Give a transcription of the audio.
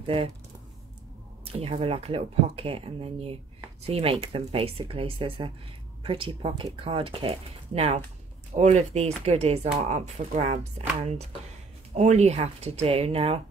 You have like a little pocket, and then you make them basically. So it's a pretty pocket card kit. Now, all of these goodies are up for grabs, and all you have to do now,